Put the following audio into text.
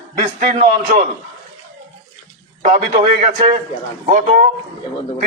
বিস্তীর্ণ অঞ্চল প্লাবিত হয়ে গেছে। গত